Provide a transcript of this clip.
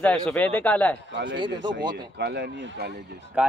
सफेद है काला है? काले दे दो, बहुत है। काला नहीं है, काले जैसा।